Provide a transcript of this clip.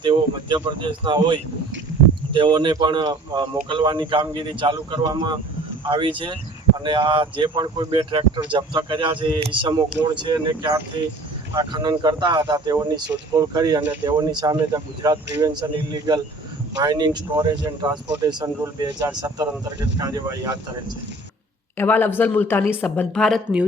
તેઓ મધ્યપ્રદેશના હોય, તેઓને પણ મોકલવાની કામગીરી ચાલુ કરવામાં આવી છે. અને આ જે પણ કોઈ બે ટ્રેક્ટર જપ્ત કર્યા છે એ ઈસમો કોણ છે અને ક્યારથી આ ખનન કરતા હતા, તેઓની શોધખોળ કરી અને તેઓની સામે the Gujarat Prevention Illegal Mining, Storage and Transportation Rule 2017 અંતર્ગત કાર્યવાહી હાથ ધરેલ છે. અહેવાલ અફઝલ મુલતાની, સંબંધ ભારત ન્યૂઝ.